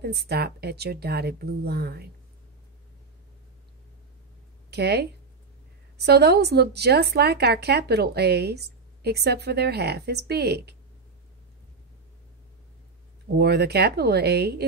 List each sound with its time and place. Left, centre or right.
0.0 s a woman's voice: right
4.6 s a woman's voice: right
13.4 s a woman's voice: right